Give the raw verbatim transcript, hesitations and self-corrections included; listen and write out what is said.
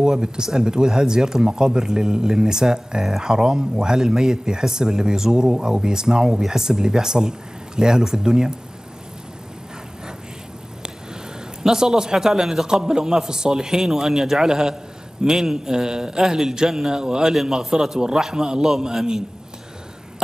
بتسأل بتقول هل زيارة المقابر للنساء حرام؟ وهل الميت بيحس باللي بيزوره أو بيسمعه وبيحس باللي بيحصل لأهله في الدنيا؟ نسأل الله سبحانه وتعالى أن يتقبل أمها في الصالحين وأن يجعلها من أهل الجنة وأهل المغفرة والرحمة، اللهم آمين.